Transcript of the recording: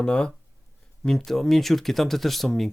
Mięciutkie, tamte też są miękkie.